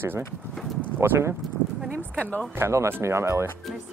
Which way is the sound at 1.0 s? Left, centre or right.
Right.